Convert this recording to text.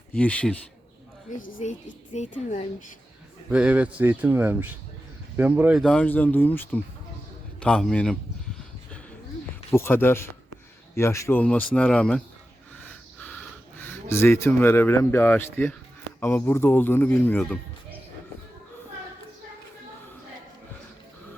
Yeşil. Ve zeytin vermiş. Ve evet, zeytin vermiş. Ben burayı daha önceden duymuştum tahminim. Bu kadar yaşlı olmasına rağmen zeytin verebilen bir ağaç diye. Ama burada olduğunu bilmiyordum.